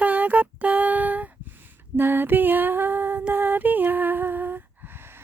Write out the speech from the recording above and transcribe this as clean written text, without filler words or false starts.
따갑다. 나비야 나비야.